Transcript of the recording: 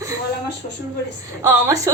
বল আমার শ্বশুর বাড়ির স্টাইল। ও, আমার।